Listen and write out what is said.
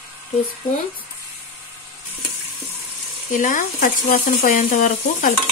2 spoons. ఇలా పచ్చివాసన పోయేంత వరకు.